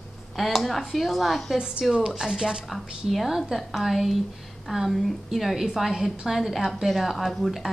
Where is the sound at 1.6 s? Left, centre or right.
Centre.